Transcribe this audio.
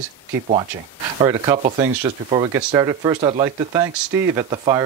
Keep watching. All right, a couple things just before we get started. First, I'd like to thank Steve at the Fire